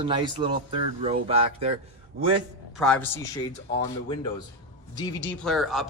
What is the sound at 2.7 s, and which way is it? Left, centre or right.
Speech, centre.